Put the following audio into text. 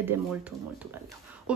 Ed è molto molto bello.